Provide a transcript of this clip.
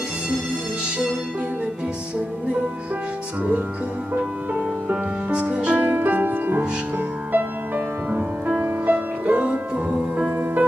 Еще не написанных сколько, скажи, кукушка, про.